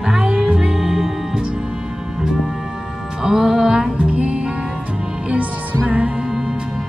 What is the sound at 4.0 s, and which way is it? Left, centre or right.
Music, right.